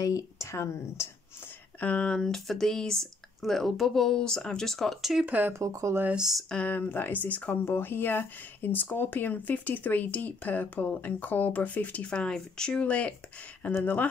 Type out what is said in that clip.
Tanned. And for these little bubbles, I've just got two purple colours. That is this combo here in Scorpion 53 Deep Purple and Cobra 55 Tulip. And then the last